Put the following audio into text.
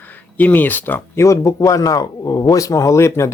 І місто. І от буквально 8 липня.